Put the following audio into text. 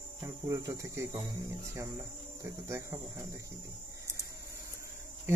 পুরোটা থেকেই কমন নিয়েছি আমরা, তো এটা দেখাবো, হ্যাঁ দেখিয়ে দিই।